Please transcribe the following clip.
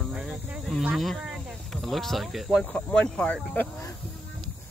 Like there's a Mm-hmm. blackbird, there's It looks like it. One part.